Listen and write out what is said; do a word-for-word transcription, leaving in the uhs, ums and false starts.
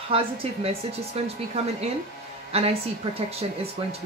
Positive message is going to be coming in, and I see protection is going to be.